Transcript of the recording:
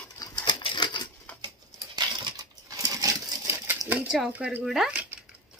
ఈ చౌకర్ కూడా.